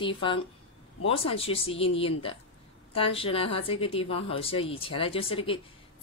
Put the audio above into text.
地方摸上去是硬硬的，但是呢，它这个地方好像以前呢就是那个。